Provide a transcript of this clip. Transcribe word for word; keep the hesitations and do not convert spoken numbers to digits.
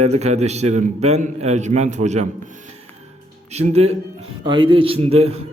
Değerli kardeşlerim, ben Ercüment Hocam. Şimdi aile içinde